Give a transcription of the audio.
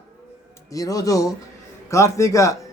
ఈరోజు కార్తీక